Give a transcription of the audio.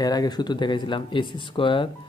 এর আগে সূত্র দেখাইছিলাম এস স্কোয়ার।